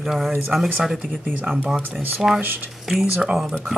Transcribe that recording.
Guys, I'm excited to get these unboxed and swatched. These are all the